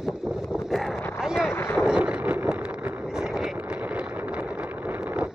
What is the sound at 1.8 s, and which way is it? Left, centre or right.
Vehicle, right.